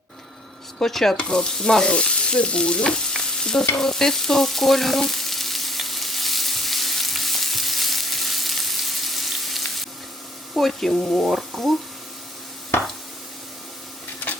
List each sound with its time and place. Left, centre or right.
0.8 s stir: centre
3.8 s frying: centre
10.5 s speech: centre